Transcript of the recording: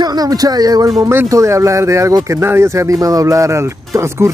¿Qué onda, muchacha? Llegó el momento de hablar de algo que nadie se ha animado a hablar al transcurso.